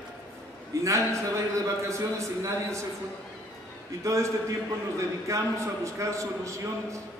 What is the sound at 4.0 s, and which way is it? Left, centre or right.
Speech, right.